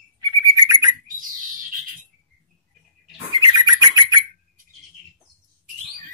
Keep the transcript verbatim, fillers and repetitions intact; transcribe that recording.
(no speech)